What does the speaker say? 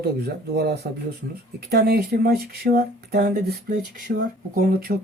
O da güzel. Duvara asabiliyorsunuz. İki tane HDMI çıkışı var. Bir tane de display çıkışı var. Bu konuda çok